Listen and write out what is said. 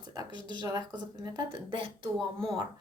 Це також дуже легко запам'ятати. De tu amor.